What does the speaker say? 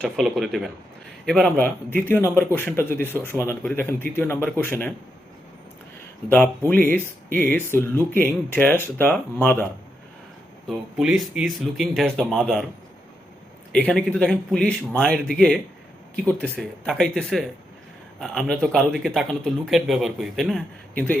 Follow করে দেবেন। এবার আমরা দ্বিতীয় নাম্বার কোশ্চেনটা যদি সমাধান করি, দেখেন দ্বিতীয় নাম্বার কোশ্চেনে the police is looking dash the mother. তো police is looking dash the mother, এখানে কিন্তু দেখেন পুলিশ মায়ের দিকে কি করতেছে? তাকাইতেছে। আমরা তো কারো দিকে তাকানো তো লুক অ্যাট ব্যবহার করি, তাই না? কিন্তু